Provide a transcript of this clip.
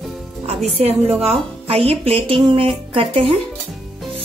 अब इसे हम लोग आइए प्लेटिंग में करते हैं।